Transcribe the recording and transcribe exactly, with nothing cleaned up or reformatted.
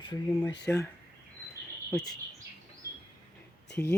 Насолоджуємося ось цією.